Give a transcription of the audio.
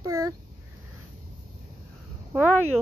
Where are you?